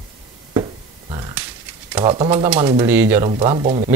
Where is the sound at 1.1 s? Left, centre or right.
Centre.